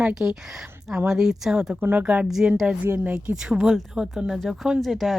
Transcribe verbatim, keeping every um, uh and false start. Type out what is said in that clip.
আর কি আমাদের ইচ্ছা হতো, কোনো গার্জিয়ান টার্জিয়ান নাই, কিছু বলতে হতো না, যখন যেটা।